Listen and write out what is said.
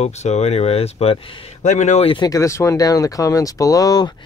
Hope so anyways, but let me know what you think of this one down in the comments below.